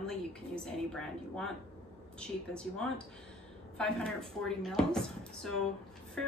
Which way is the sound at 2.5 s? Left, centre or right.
Centre.